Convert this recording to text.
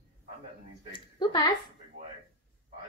I'm betting these babies Bupas. In a big way.